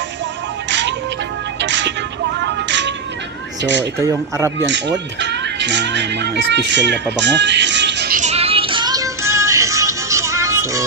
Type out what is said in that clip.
So ito yung Arabian Oud na mga special na pabango. So